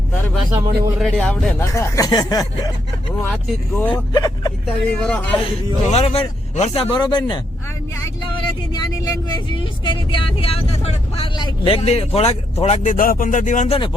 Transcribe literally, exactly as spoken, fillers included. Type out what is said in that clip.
તારી ભાષા મને ઓલરેડી આવડે નાકા. હું આથી જ ગો ઇતાવી વરો હાજ રહ્યો. બરોબર વર્ષા, બરોબર ને? આ આટલા વર્ષથી ત્યાંની લેંગ્વેજ યુઝ કરી, ત્યાંથી આવતા થોડોક વાર લાગી. બે દી, થોડાક થોડાક દી, દસ પંદર દી વાંધો ને.